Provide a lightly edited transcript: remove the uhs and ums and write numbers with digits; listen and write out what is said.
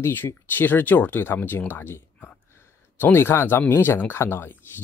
地区，其实就是对他们进行打击啊。总体看，咱们明显能看到，已